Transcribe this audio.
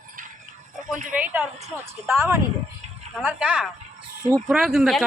அப்புறம் கொஞ்சம் வெயிட்டாக இருந்துச்சுன்னு வச்சுக்க. தாவாணி இது நல்லா இருக்கா? சூப்பராக இருக்கு இந்த.